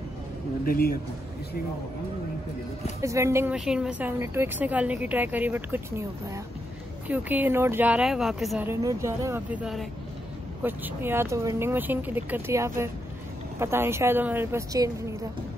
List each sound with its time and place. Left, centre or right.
0.7 s a man's voice: left
3.0 s a woman's voice: centre